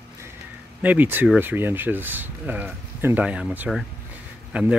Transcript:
Maybe 2 or 3 inches in diameter. And